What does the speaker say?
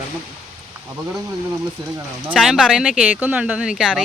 അപകടങ്ങൾ ഇങ്ങനെ നമ്മൾ സ്ഥിരം കാണാം. ചായം പറയുന്നത് കേൾക്കുന്നുണ്ടോന്ന്.